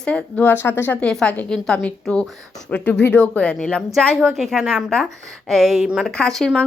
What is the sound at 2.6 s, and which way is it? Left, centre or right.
A woman's voice, left.